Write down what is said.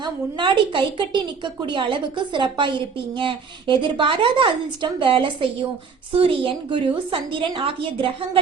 முன்னாடி கை கட்டி நிற்கக்கூடிய அளவுக்கு சிறப்பா இருப்பீங்க. எதிர்பாராத அதிர்ஷ்டம் வேலை செய்யும். சூரியன், குரு, சந்திரன் ஆகிய கிரகங்கள்.